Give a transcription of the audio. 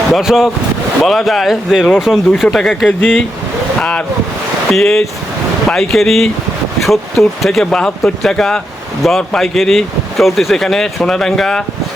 দর্শক, বলা যায় যে রসুন 200 টাকা কেজি আর পেঁয়াজ পাইকারি 70 থেকে 72 টাকা দর পাইকারি চলতেছে এখানে সোনাডাঙ্গা।